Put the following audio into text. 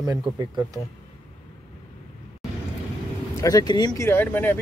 मैं इनको पिक करता हूँ। अच्छा, करीम की राइड मैंने अभी।